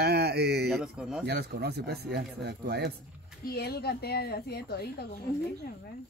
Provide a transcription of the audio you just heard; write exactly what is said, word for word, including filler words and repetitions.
Eh, ya los conoce. Ya los conoce, pues, ya, ya se actúa ellos. Y él gatea así de torito, como dicen, ¿verdad?